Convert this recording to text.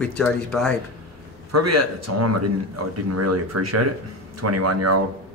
With Jodie's Babe? Probably at the time I didn't really appreciate it. 21-year-old.